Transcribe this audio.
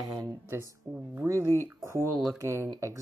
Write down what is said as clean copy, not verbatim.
And this really cool looking